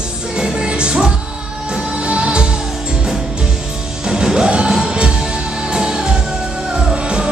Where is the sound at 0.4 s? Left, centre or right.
Centre.